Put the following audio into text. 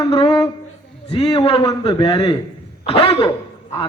ಅಂದ್ರು ಜೀವ ಒಂದು ಬ್ಯಾರೆ. ಹೌದು. ಆ.